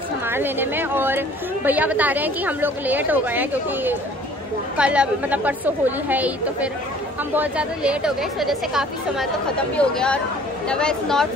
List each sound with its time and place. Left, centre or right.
0.3 s a woman's voice: centre